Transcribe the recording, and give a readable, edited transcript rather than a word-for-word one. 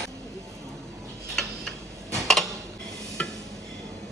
(no speech)